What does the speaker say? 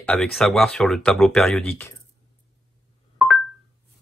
Avec savoir sur le tableau périodique.